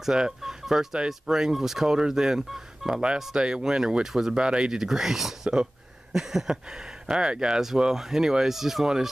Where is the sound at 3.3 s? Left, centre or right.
Right.